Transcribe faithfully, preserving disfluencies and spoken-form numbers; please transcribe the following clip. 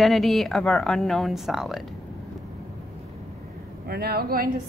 Identity of our unknown solid. We're now going to